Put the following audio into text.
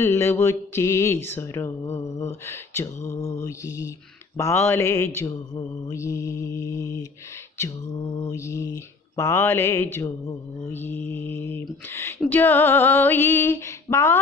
ಬೊಚ್ಚಿ ಸೊರೋ Joyi Baale Joyi Joyi Baale Joyi Joyi.